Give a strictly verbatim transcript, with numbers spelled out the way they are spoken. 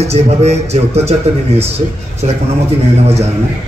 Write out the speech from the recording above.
যেভাবে যে অত্যাচারটা নেমে এসছে সেটা কোনো মতেই মেনে নেওয়া যায় না।